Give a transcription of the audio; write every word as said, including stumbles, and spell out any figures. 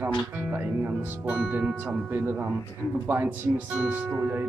Der er ingen andre spor end denne tomme billedramme. For bare en time siden stod jeg i.